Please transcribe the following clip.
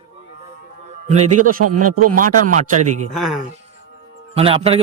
মানে এদিকে তো মানে পুরো মাঠ আর মাঠ চারিদিকে। হ্যাঁ। মানে আপনার কি